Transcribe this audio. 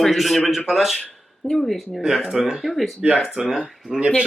Mówił, że nie będzie padać? Nie mówisz, nie Jak to nie? Nie mówisz. Jak to nie? Nie.